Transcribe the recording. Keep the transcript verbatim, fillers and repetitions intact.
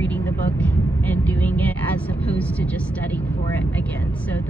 Reading the book and doing it as opposed to just studying for it again. So.